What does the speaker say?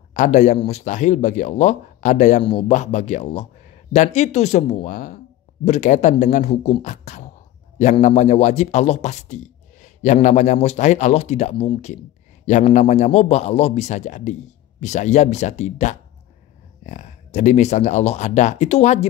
Ada yang mustahil bagi Allah, ada yang mubah bagi Allah. Dan itu semua berkaitan dengan hukum akal. Yang namanya wajib Allah pasti. Yang namanya mustahil Allah tidak mungkin. Yang namanya mubah Allah bisa jadi. Bisa iya, bisa tidak. Ya, jadi misalnya Allah ada, itu wajib.